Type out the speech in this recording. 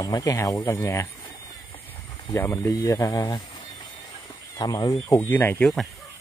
Mấy cái hào ở gần nhà. Giờ mình đi thăm ở khu dưới này trước nè.